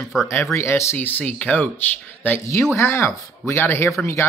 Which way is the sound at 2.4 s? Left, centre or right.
Left.